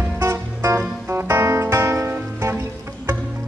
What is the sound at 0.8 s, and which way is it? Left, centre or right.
Music, right.